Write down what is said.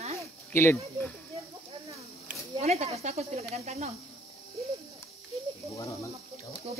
Kilid. Wala takos-takos pila kagantang no.